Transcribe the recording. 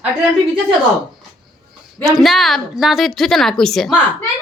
আর train ভিতরে দাও। না না, তুই তো না কইছে। মা।